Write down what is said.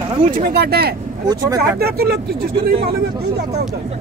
पूंछ में कांटा है। पूंछ में कांटा। तू लोग जिसको नहीं मालूम है क्यों जाता है उधर?